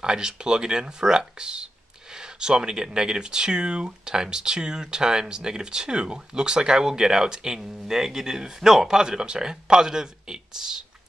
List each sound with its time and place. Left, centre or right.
0.0 s speech: centre